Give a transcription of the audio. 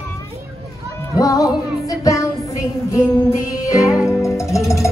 Balls are bouncing in the air.